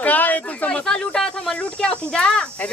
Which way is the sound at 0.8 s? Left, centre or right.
Centre.